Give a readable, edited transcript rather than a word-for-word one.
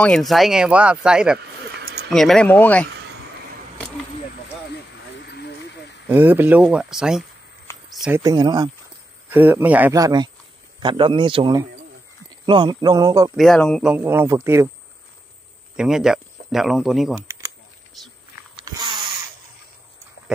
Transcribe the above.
มองเห็นไซส์ไงว่าไซส์แบบ เห็นไม่ได้โม้ไง เออเป็นลูกอะไซส์ตึงอะน้องอาม คือไม่อยากให้พลาดไง กัดรอบนี้ส่งเลย ลองนู้นก็ดีได้ลองฝึกตีดู แต่เงี้ยอยากลองตัวนี้ก่อน